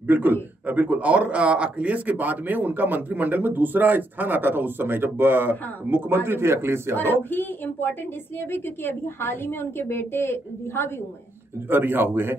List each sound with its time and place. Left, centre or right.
0.0 s a man's voice: right
7.2 s a woman's voice: left
11.7 s speech: right